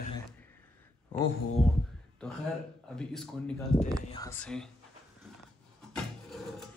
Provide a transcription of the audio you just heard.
ओहो, तो खैर अभी इसको निकालते हैं यहाँ से।